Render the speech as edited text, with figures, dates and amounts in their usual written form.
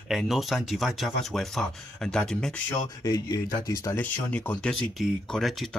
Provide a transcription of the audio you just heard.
And no sign device drivers were found, and that make sure that the installation contains the correct.